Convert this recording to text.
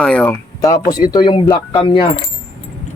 Ayo. Tapos ito yung black cam niya.